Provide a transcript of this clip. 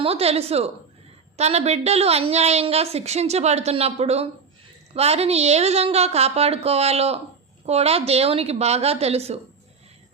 తెలుసు. తన బిడ్డలు అన్యాయంగా శిక్షించబడుతున్నప్పుడు వారిని ఏ విధంగా కాపాడుకోవాలో కూడా దేవునికి బాగా తెలుసు.